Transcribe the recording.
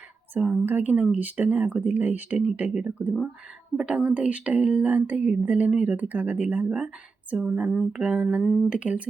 So ಹಂಗಾಗಿ ನಂಗೆ ಇಷ್ಟನೇ ಆಗೋದಿಲ್ಲ ಎಷ್ಟೇ ನೀಟಾಗಿ ಇಡೋಕ್ಕೂ. ಬಟ್ ಹಂಗಂತ ಇಷ್ಟ ಇಲ್ಲ ಅಂತ ಇಡ್ದಲೇ ಇರೋದಕ್ಕಾಗೋದಿಲ್ಲ ಅಲ್ವಾ? ಸೊ ನಂದು ಕೆಲಸ.